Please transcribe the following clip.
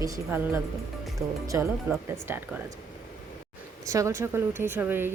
বেশি ভালো লাগবে। তো চলো ব্লগটা স্টার্ট করা যাক। সকাল সকাল উঠেই সবাই।